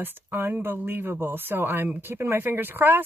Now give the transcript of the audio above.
Unbelievable. So I'm keeping my fingers crossed.